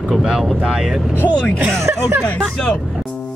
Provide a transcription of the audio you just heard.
Taco Bell diet. Holy cow. Okay, so.